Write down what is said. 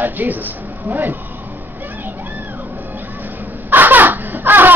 Jesus. What? Ah!